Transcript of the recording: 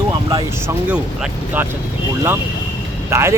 আমরা এর সঙ্গেও আরেকটি কাজ আজকে করলাম, ডাইরেক্ট।